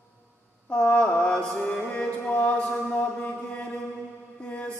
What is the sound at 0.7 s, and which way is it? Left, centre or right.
Mantra, centre.